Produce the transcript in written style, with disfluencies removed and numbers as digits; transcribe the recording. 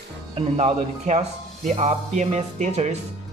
And now the details, they are BMS status.